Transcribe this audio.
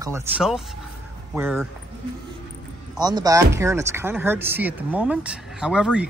Itself, where on the back here, and it's kind of hard to see at the moment. However, you